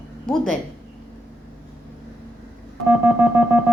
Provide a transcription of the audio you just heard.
ബുധൻ.